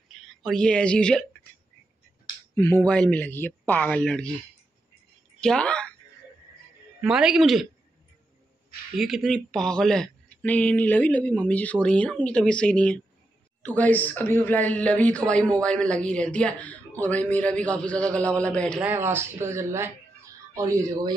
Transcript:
और ये as usual mobile में लगी है, पागल लड़की। क्या मारेगी मुझे? ये कितनी पागल है। नहीं नहीं नहीं, लवी लवी मम्मी जी सो रही है ना, उनकी तबीयत सही नहीं है। तो गाइस अभी तो फिलहाल लवी तो भाई मोबाइल में लगी रहती है, और भाई मेरा भी काफ़ी ज़्यादा गला वाला बैठ रहा है, आवाज़ से पता चल रहा है। और ये देखो भाई।